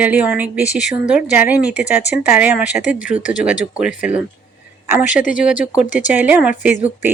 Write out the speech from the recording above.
অনেক বেশি সুন্দর। যারাই নিতে চাচ্ছেন তারাই আমার সাথে দ্রুত যোগাযোগ করে ফেলুন। আমার সাথে যোগাযোগ করতে চাইলে আমার ফেসবুক পেজ।